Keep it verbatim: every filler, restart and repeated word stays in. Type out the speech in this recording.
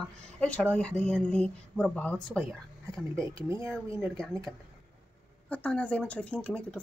الشرايح دي لمربعات صغيرة. هكمل باقي الكمية ونرجع نكمل. قطعنا زي ما أنتم شايفين كمية التفاح.